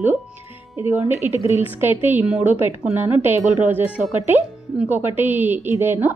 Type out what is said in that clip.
ఇదిగోండి ఇటు గ్రిల్స్కి అయితే ఈ మూడు పెట్టుకున్నాను. టేబుల్ రోజెస్ ఒకటి, ఇంకొకటి ఇదేను.